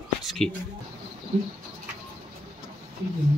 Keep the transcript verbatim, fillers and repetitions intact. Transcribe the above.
Ski.